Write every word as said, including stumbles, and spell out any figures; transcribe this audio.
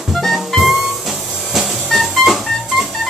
(no speech)